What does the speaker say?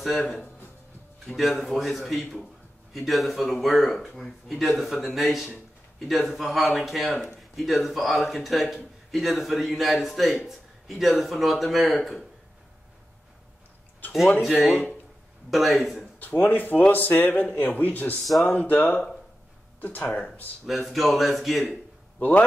7. He does it for his people. He does it for the world. He does it for the nation. He does it for Harlan County. He does it for all of Kentucky. He does it for the United States. He does it for North America. DJ Blazin. 24/7, and we just summed up the terms. Let's go. Let's get it.